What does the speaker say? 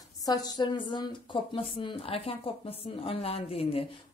Saçlarınızın kopmasının, erken kopmasının önlendiğini,